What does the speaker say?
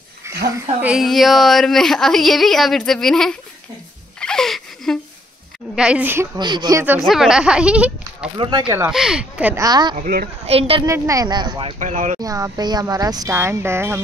ये और मैं अब ये भी क्या फिर से पीना है। गाइस, ये सबसे बड़ा भाई। अपलोड नाही केला? अपलोड। इंटरनेट नहीं ना। वायफाय लावलं। यहाँ पे ये हमारा स्टैंड है, हम।